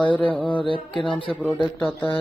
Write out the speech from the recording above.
Bio rap के नाम से प्रोडक्ट आता है।